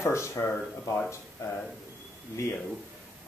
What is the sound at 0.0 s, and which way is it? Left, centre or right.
Speech, left.